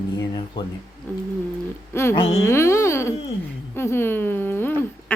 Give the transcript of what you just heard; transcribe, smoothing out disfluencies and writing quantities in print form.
นี้นะทุกคนเนี่ย อือหืออือหืออือหือ